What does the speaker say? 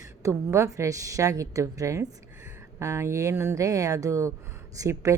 ತುಂಬ ಫ್ರೆಶ್ ಆಗಿತ್ತು ಫ್ರೆಂಡ್ಸ್. ಏನಂದರೆ ಅದು ಸಿಪ್ಪೆ.